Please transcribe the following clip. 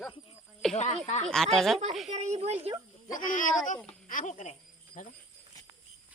આ તો જો. પાછું ત્યારે ઈ બોલજો. આ શું કરે?